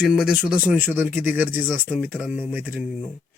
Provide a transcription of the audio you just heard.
मध्ये सुद्धा संशोधन किती गरजेचं असतं मित्रांनो, मैत्रिणींनो.